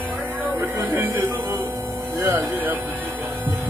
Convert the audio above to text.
Which one is it? Yeah, I get.